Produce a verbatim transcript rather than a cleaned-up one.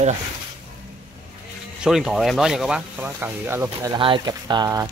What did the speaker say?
Đây là số điện thoại em đó nha các bác, các bác cần gì alo. Đây là hai cặp à,